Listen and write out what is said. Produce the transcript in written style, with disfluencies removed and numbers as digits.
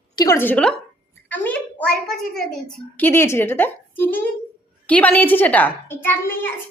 কি করেছিস এগুলো? আমি অল্প চিনি দিয়েছি। কি দিয়েছিস এটাতে? চিনি। কি বানিয়েছিস এটা? এটা আমি।